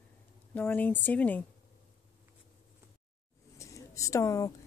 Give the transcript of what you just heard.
1970. Style.